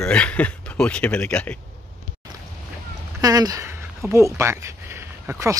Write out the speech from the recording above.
But we'll give it a go. And a walk back across